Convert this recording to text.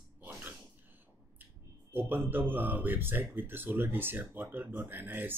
Portal. Open the website with the solardcrportal.nic.